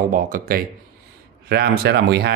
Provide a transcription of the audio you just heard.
Bò cực kỳ. RAM sẽ là 12.